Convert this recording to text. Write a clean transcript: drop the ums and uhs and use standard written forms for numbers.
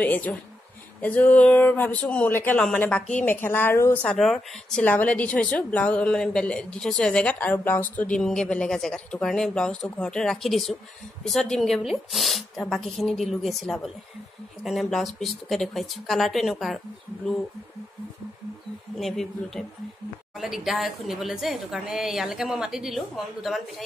এইযোৰ ভাবিছোঁ মোলৈকে ল'ম, মানে বাকী মেখেলা আৰু চাদৰ চিলাবলৈ দি থৈছোঁ, ব্লাউজ মানে বেলেগ দি থৈছোঁ এজেগাত আৰু ব্লাউজটো দিমগৈ বেলেগ এজেগাত। সেইটো কাৰণে ব্লাউজটো ঘৰতে ৰাখি দিছোঁ, পিছত দিমগৈ বুলি। বাকীখিনি দিলোঁগৈ চিলাবলৈ, সেইকাৰণে ব্লাউজ পিচটোকে দেখুৱাইছোঁ। কালাৰটো এনেকুৱা আৰু blue, navy blue type. দিগদাৰ হয় খুন্দিবলৈ যে, সেইটো কাৰণে ইয়ালৈকে মই মাতি দিলোঁ। মই দুটামান পিঠা।